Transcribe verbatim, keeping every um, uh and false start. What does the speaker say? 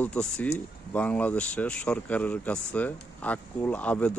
বলতেছি, বাংলাদেশের সরকারের কাছে আকুল আবেদন।